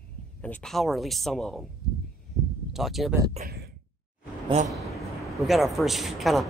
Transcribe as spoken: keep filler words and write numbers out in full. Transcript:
And there's power in at least some of them. Talk to you in a bit. Well, we got our first kind of